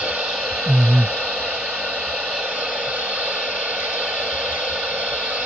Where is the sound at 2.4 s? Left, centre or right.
Right.